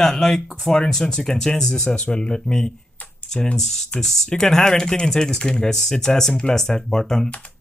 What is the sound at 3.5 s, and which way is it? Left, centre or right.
Speech, centre.